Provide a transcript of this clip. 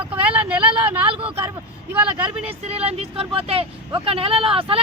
ఒకవేళ నెలలో 4 ఇవాళ గర్భిణీ స్త్రీలను తీసుకొని పోతే ఒక నెలలో అసలే.